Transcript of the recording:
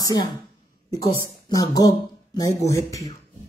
See am, because na God na he go help you.